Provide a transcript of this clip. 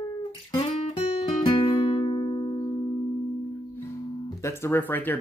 That's the riff right there.